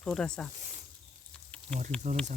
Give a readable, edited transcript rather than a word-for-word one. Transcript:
โทรศัพท์ หัวถือโทรศัพท์